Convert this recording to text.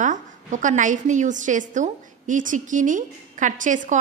ఒక నైఫ్ని యూస్ చేస్తూ ఈ చిక్కీని కట్ చేసుకోవాలి.